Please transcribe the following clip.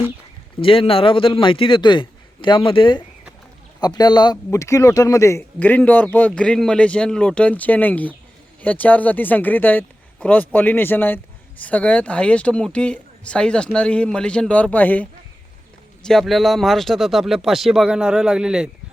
जे नारळाबद्दल माहिती देतो आहे, त्यामध्ये आपल्याला बुटकी लोटनमध्ये green dwarf, green Malaysian, Lotan, चेनंगी ह्या चार जाती संकरित आहेत, क्रॉस पॉलिनेशन आहेत. सगळ्यात हायेस्ट मोठी साईज असणारी ही मलेशियन डॉर्फ आहे, जे आपल्याला महाराष्ट्रात आता आपल्या 500 बागा नारळ लागलेले आहेत.